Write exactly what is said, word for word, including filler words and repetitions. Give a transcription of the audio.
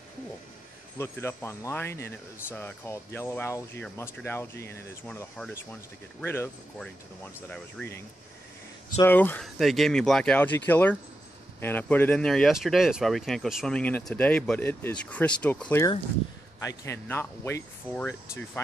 Pool. Looked it up online, and it was uh, called yellow algae or mustard algae, and it is one of the hardest ones to get rid of, according to the ones that I was reading. So they gave me black algae killer, and I put it in there yesterday. That's why we can't go swimming in it today, but it is crystal clear. I cannot wait for it to finally.